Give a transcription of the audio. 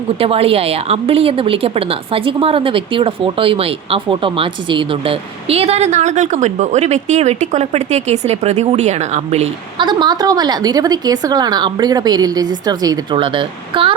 കുറ്റവാളിയായ അമ്പിളി എന്ന് വിളിക്കപ്പെടുന്ന സജികുമാർ എന്ന വ്യക്തിയുടെ ഫോട്ടോയുമായി ആ ഫോട്ടോ മാച്ച് ചെയ്യുന്നുണ്ട്. ഏതാനും നാളുകൾക്ക് മുൻപ് ഒരു വ്യക്തിയെ വെട്ടിക്കൊലപ്പെടുത്തിയ കേസിലെ പ്രതി കൂടിയാണ് അമ്പിളി. അത് മാത്രവുമല്ല, നിരവധി കേസുകളാണ് അമ്പിളിയുടെ പേരിൽ രജിസ്റ്റർ ചെയ്തിട്ടുള്ളത്. കാർ